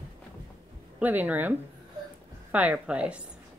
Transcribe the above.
Living room, fireplace.